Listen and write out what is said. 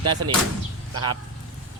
ได้สนิทนะครับ